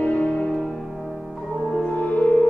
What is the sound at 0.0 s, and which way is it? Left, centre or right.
Music, left.